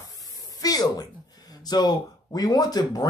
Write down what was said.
feeling. So we want to bring